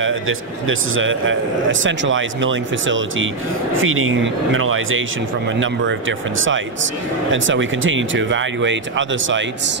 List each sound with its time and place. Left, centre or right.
0.0 s a man's voice: right